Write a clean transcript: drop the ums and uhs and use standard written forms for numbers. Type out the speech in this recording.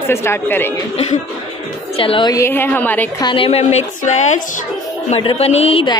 से स्टार्ट करेंगे। चलो, ये है हमारे खाने में मिक्स वेज, मटर पनीर।